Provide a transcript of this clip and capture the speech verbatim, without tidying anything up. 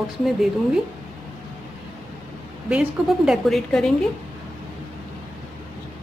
Box में दे दूँगी। Base को हम डेकोरेट करेंगे।